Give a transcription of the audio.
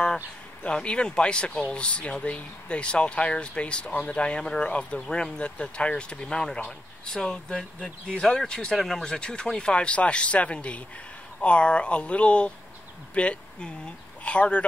Even bicycles, you know, they sell tires based on the diameter of the rim that the tire is to be mounted on. So these other two set of numbers, the 225/70, are a little bit harder to